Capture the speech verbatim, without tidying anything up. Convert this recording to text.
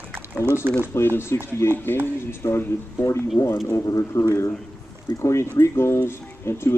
Alyssa has played in sixty-eight games and started in forty-one over her career, recording three goals and two